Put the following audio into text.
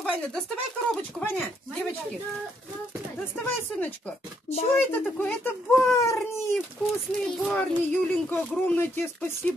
Ваня, доставай коробочку, Ваня, девочки. Доставай, сыночка. Что это такое? Это барни, вкусные барни. Юленька, огромное тебе спасибо.